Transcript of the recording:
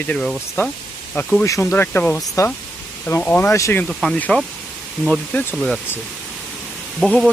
ব্যবস্থা খুবই সুন্দর একটা ব্যবস্থা এবং অনায়াসে কিন্তু পানি সব নদীতে চলে যাচ্ছে। বহু।